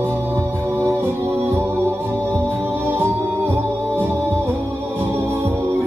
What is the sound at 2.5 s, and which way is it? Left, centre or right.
Music, right.